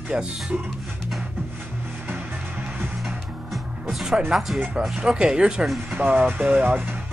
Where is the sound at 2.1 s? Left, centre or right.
Right.